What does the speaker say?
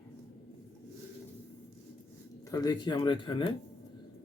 তাহলে দেখি আমরা এখানে।